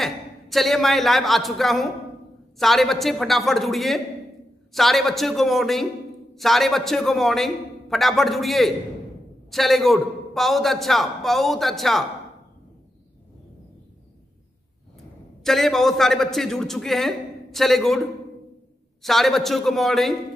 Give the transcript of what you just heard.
चलिए मैं लाइव आ चुका हूं, सारे बच्चे फटाफट जुड़िए, सारे बच्चे को मॉर्निंग, सारे बच्चे को मॉर्निंग, फटाफट जुड़िए। चले गुड, बहुत अच्छा बहुत अच्छा। चलिए बहुत सारे बच्चे जुड़ चुके हैं, चले गुड, सारे बच्चों को मॉर्निंग।